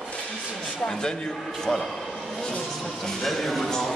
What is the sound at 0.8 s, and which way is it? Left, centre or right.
A man's voice, centre.